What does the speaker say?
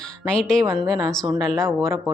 நைட்டே வந்து நான் சுண்டல்லாம் ஊற போட்டு.